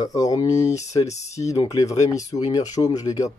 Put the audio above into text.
Hormis celle-ci, donc les vrais Missouri Meerschaum, je les garde.